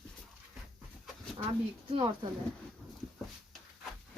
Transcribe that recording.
Abi yıktın ortalığı.